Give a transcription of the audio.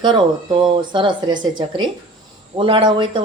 કરો તો સરસ રહેશે ચકરી. ઉનાળા હોય તો.